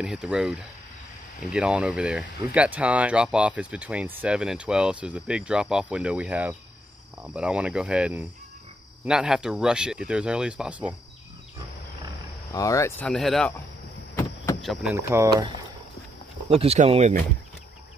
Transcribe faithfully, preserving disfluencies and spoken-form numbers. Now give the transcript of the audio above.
Hit the road and get on over there. We've got time. Drop off is between seven and twelve, so there's a big drop off window we have. Um, but I wanna go ahead and not have to rush it. Get there as early as possible. All right, it's time to head out. Jumping in the car. Look who's coming with me.